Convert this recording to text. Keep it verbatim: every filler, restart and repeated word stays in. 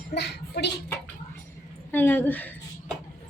இந்தா, புடி. నాకు.